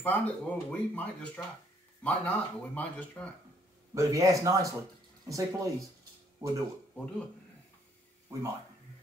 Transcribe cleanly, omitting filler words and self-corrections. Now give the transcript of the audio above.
Find it, well, we might just try it. Might not, but we might just try it. But if you ask nicely and say please, we'll do it. We'll do it. We might.